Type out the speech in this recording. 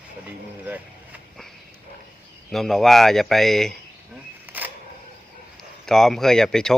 พอดีมือเลย นนท์บอกว่าอย่าไป ซ้อมเพื่ออย่าไปชก